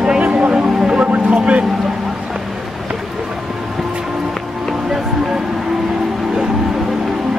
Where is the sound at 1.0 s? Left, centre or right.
Right.